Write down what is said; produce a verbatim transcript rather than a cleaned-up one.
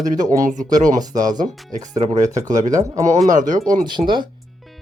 Bir de omuzlukları olması lazım. Ekstra buraya takılabilen. Ama onlar da yok. Onun dışında.